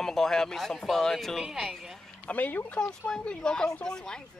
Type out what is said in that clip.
I'm gonna have me some fun too. Me hanging. I mean, you can come swing. You gonna come swing?